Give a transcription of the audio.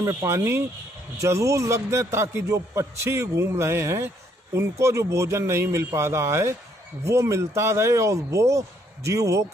में पानी जरूर रख दें ताकि जो पक्षी घूम रहे हैं उनको जो भोजन नहीं मिल पा रहा है वो मिलता रहे और वो जीव हो।